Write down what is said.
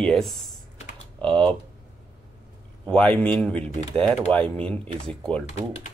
Ymean will be there. Ymean is equal to